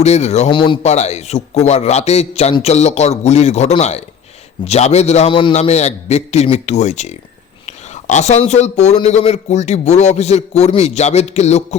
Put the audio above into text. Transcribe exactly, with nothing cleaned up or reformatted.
রহমান পাড়ায় শুক্রবার রাতে চাঞ্চল্যকর গুলির ঘটনায় জাবেদ রহমান নামে এক ব্যক্তির মৃত্যু হয়েছে। আসানসোল পৌর নিগমের কুলটি বড় অফিসের কর্মী জাবেদকে লক্ষ্য।